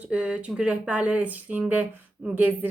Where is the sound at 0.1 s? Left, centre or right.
Right.